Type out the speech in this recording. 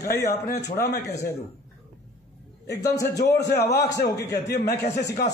आपने, छुड़ा मैं कैसे दूं? एकदम से जोर से अवाक से होके कहती है, मैं कैसे सिखा।